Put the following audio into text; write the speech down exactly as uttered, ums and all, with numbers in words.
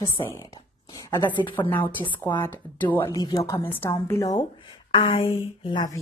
Said. That's it for now, T-Squad. Do leave your comments down below. I love you.